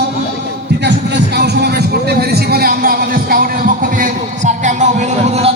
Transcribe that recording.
Titas scout সমাবেশ করতে পেরেছি বলে আমরা আমাদের স্কাউটের পক্ষ থেকে স্যারকে আমরা অভিনন্দন।